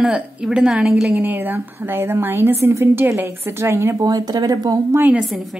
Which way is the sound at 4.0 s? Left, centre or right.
Right.